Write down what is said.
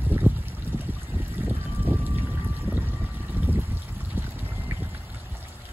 (no speech)